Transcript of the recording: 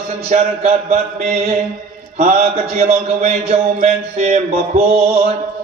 Synshar ryngkat bad me ha ka jinglong kawei jong U Mynsiem Bakhuid,